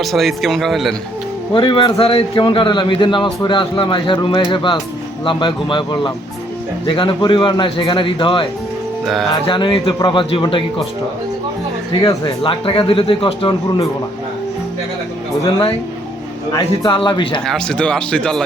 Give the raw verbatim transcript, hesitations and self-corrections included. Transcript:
ছাড়া ঈদ কেমন কাটাইলেন? পরিবার ছাড়া ঈদ কেমন কাটালাম? ঈদের নামাজ পড়ে আসলাম, আইসা রুমে এসে বাস লাম্বায় ঘুমায় পড়লাম। যেখানে পরিবার নাই সেখানে ঈদ হয়? আর জানেনই তো প্রবাস জীবনটা কি কষ্ট, ঠিক আছে? লাখ টাকা দিলে তো এই কষ্ট এখন পূরণ হইব না, বুঝেন নাই? আইসি তো আল্লাহ বিষয়। আসছি তো, আসছি তো আল্লাহ।